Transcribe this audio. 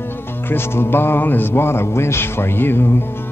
Crystal ball is what I wish for you.